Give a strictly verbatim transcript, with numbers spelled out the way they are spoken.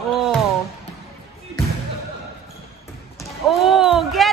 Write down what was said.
Oh. Oh, get.